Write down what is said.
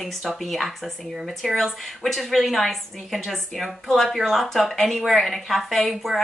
Stopping you accessing your materials, which is really nice. You can just, you know, pull up your laptop anywhere in a cafe, wherever.